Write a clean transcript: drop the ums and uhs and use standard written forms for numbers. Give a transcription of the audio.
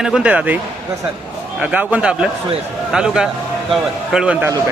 कोणतं आहे दादा हे? गाव कोणतं आपलं? तालुका? कळवण. कळवण तालुका.